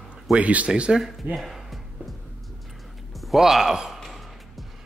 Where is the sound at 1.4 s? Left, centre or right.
Centre.